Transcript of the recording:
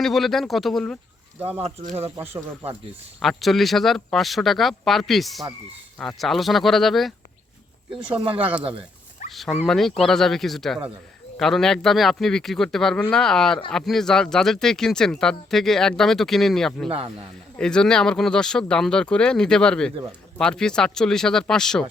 আপনি বলে দেন কত বলবেন? দাম 48,500 করে per piece. 48,500 টাকা per piece. Per piece. আচ্ছা, আলোচনা করা যাবে? কিছু সম্মান রাখা যাবে। সম্মানই করা যাবে কিছুটা। করা যাবে। কারণ এক দামে আপনি বিক্রি করতে পারবেন না, আর আপনি যাদের থেকে কিনছেন তার থেকে এক দামে তো কিনেননি আপনি। না না না। এই জন্যে আমার কোনো দর্শক দাম দর করে নিতে পারবে। নিতে পারবে। Per piece 48,500।